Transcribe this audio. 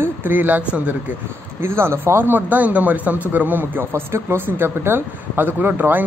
3 லேக்ஸ் வந்து இருக்குது. இதுதான் அந்த ஃபார்மட் தான் இந்த மாதிரி சம்ஸுக்கு ரொம்ப முக்கியம். First closing capital, அதுக்குள்ளே டிராயிங்.